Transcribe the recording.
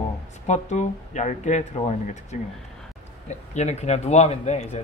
스팟도 얇게 들어가 있는 게 특징입니다. 네, 얘는 그냥 누암인데 이제.